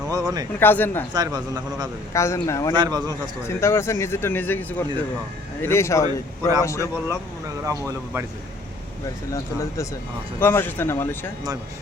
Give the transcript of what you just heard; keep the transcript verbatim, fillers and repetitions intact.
অনেক। কোন কাজের না, চার পাঁচজন এখনো কাজের না। কাজের না, মানে চার পাঁচজন স্বাস্থ্য চিন্তা করছেন নিজেরটা নিজে কিছু করতে হবে, হ্যাঁ। এটাই স্বাভাবিক। পরে আম্মুরে বললাম, মনে করো আম্মু বলে বাড়ি চলে। বাড়ি চলে চলে যেতেছে। হ্যাঁ, চলে। কয় মাস হচ্ছে না মালয়েশিয়া? নয় মাস।